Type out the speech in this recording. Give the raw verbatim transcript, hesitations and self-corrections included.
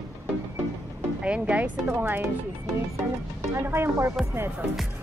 Ayan guys, totoo nga yung chismis. Ano, ano kayang purpose nito?